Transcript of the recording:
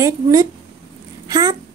Vết nứt. H.